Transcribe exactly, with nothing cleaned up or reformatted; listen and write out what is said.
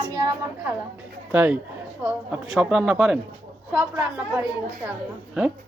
আমি আর আমার খালা। তাই? আপনি সব রান্না পারেন? সব রান্না পারি ইনশাআল্লাহ। হ্যাঁ।